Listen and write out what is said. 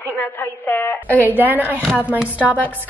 I think that's how you say it. Okay, then I have my Starbucks